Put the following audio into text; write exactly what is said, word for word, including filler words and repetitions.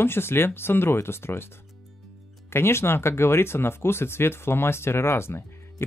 Том числе с Android устройств. Конечно, как говорится, на вкус и цвет фломастеры разные. И